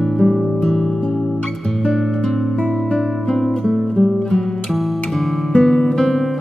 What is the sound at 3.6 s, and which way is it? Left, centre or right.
Music, centre.